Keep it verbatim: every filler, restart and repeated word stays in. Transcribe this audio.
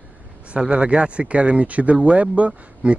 Salve ragazzi, cari amici del web, mi